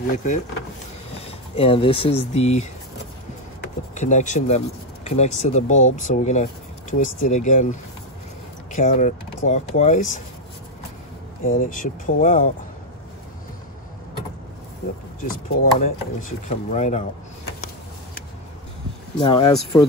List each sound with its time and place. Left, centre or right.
0.1 s speech: left
1.1 s a sound: centre
2.0 s speech: centre
3.9 s speech: centre
8.7 s speech: left
11.4 s speech: left
15.2 s speech: left
19.1 s speech: centre